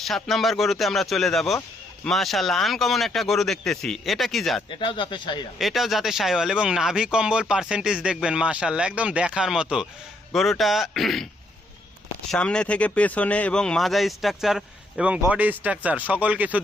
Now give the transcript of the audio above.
7 নম্বর গরুতে আমরা চলে যাব। মাশাআল্লাহ, আনকমন একটা গরু দেখতেছি। এটা কি জাত? এটাও জাতে শাহিওয়াল। এটাও জাতে শাহিওয়াল এবং নাভি কম্বল পার্সেন্টেজ দেখবেন মাশাআল্লাহ, একদম দেখার মতো। গরুটা সামনে থেকে পেছনে এবং মাজা স্ট্রাকচার এবং বডি স্ট্রাকচার সকল কিছু।